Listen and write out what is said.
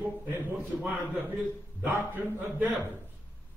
And what's it wind up is doctrine of devils.